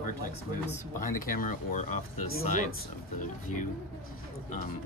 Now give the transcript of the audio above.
Vertex moves behind the camera or off the sides of the view.